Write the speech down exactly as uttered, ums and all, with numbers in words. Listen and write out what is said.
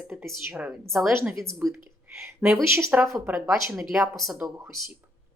тисяч гривень, залежно від збитків. Найвищі штрафи передбачені для посадових осіб.